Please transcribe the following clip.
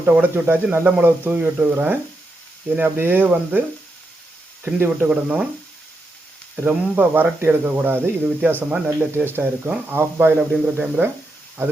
உடச்சி விட்டாச்சு. நல்ல மிளகு தூவி விட்டுக்கிறேன். இனி அப்படியே வந்து கிண்டி விட்டுக்கிடணும். ரொம்ப வரட்டி எடுக்கக்கூடாது. இது வித்தியாசமாக நல்ல டேஸ்ட்டாக இருக்கும். ஆஃப் பாயில் அப்படிங்கிற டைமில். அது.